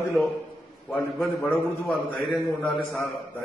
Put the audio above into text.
వాళ్ళు ఇబ్బంది పడకూడదు, వాళ్ళు ధైర్యంగా ఉండాలి.